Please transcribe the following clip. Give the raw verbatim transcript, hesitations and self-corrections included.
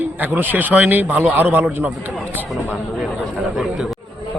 এখনো শেষ হয়নি, ভালো আরো ভালোর জন্য অপেক্ষা করছি। কোনো বান্ধবী এখনো সাড়া দেয়নি।